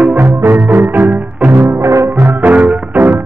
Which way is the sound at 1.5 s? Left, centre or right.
Right.